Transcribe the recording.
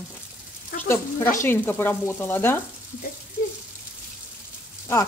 Чтобы хорошенько поработала, да? А,